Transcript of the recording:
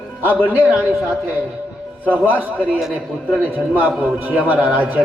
આ બંને રાણી સાથે સહવાસ કરી અને પુત્રને જન્મ આપો, જે અમારા રાજ્ય.